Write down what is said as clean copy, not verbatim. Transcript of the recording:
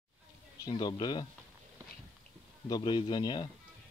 Dzień dobry. Dobre jedzenie.